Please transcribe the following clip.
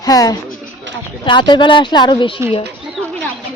হ্যাঁ, রাতের বেলা আসলে আরো বেশি হয়।